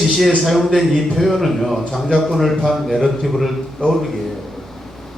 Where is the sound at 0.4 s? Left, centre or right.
Centre.